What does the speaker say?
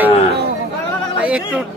ভাই একটু।